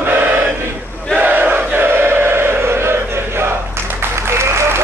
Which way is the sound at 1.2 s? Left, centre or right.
Right.